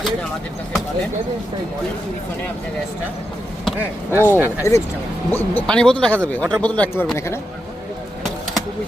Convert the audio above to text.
আমাদের কাছে বলেন, পিছনে আপনার গ্যাসটা, হ্যাঁ। ও, এটা পানি বোতল রাখা যাবে, ওয়াটার বোতল রাখতে পারবেন এখানে। খুবই।